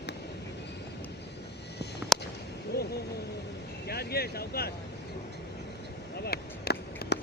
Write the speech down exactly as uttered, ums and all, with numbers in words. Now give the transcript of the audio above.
हो हो हो हो, कॅच घे सावकाश. शाबास.